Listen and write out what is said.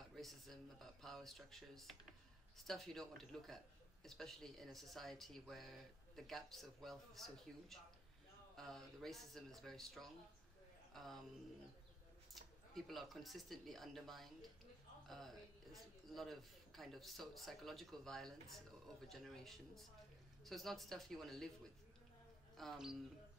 Racism, about power structures, stuff you don't want to look at, especially in a society where the gaps of wealth are so huge. The racism is very strong. People are consistently undermined. There's a lot of kind of psychological violence over generations. So it's not stuff you want to live with.